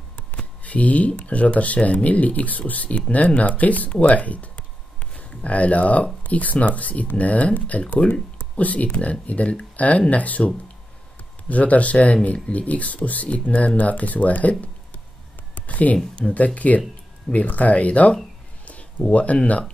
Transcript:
في جذر شامل ل x أس 2 ناقص 1 على x ناقص 2 الكل أس 2. إذا الآن نحسب جذر شامل ل x أس 2 ناقص 1 prime. نذكر بالقاعدة هو أن.